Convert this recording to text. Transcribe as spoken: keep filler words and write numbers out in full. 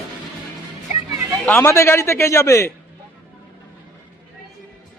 আমাদের গাড়িতে কে যাবে?